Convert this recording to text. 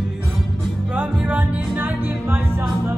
From here on in, I give my solemn.